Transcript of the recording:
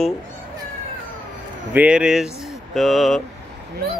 Where is the